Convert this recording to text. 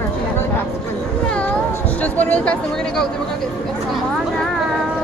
Really fast. No. Just one really fast, then we're gonna go. Then we're gonna get. Come on now.